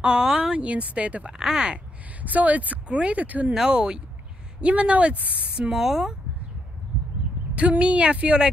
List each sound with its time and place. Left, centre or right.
0.0 s speech: right
0.6 s speech: right
1.4 s speech: centre
2.2 s speech: right
3.5 s speech: centre; by 5.5 s right
5.7 s speech: centre
7.4 s a sound: right
7.8 s speech: right